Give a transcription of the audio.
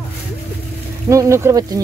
Ну, на кровать-то не.